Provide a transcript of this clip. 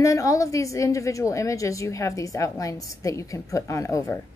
And then all of these individual images, you have these outlines that you can put on over.